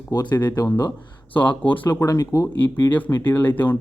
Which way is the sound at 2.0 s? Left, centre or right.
Left.